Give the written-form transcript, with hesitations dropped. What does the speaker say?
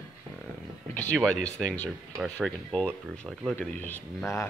You can see why these things are friggin' bulletproof. Like, look at these just massive.